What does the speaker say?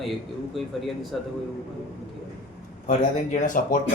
એવું કંઈ ફરિયાદી સાથે હોય એવું કંઈ નથી આવ્યું. ફરિયાદીને જેણે સપોર્ટ.